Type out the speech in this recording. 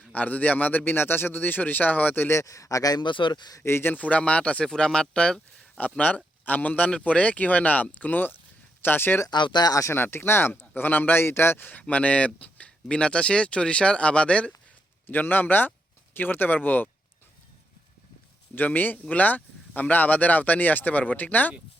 আর যদি আমাদের বিনা চাষে যদি সরিষা হয়, তাহলে আগামী বছর এই যে পুরা মাঠ আছে, পুরা মাঠটার আপনার আমন ধানের পরে কি হয় না, কোনো চাষের আওতায় আসে না, ঠিক না? তখন আমরা এটা মানে বিনা চাষে সরিষার আবাদের জন্য আমরা কি করতে পারবো, জমিগুলা আমরা আবাদের আওতায় নিয়ে আসতে পারবো, ঠিক না?